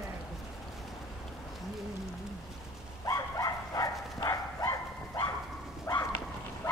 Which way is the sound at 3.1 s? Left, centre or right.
Left.